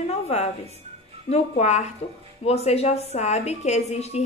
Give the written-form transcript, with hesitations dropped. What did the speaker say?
Renováveis. No quarto, você já sabe que existem